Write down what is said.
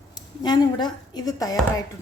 ഞാനിവിടെ ഇത് തയ്യാറായിട്ടുണ്ട്.